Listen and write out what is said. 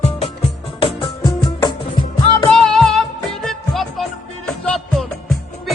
আরে পীড়িত যতন, পীড়িত যতন।